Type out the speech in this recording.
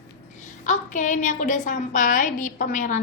Oke, ini aku udah sampai di pameran.